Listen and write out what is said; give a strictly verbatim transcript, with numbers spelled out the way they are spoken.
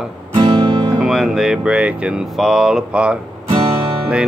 And when they break and fall apart, they